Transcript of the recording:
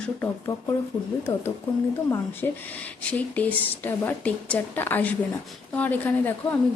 টকবক করে ফুটবে ততক্ষণ কিন্তু মাংসের সেই টেস্টটা বা টেক্সচারটা আসবে না। তো আর এখানে দেখো আমি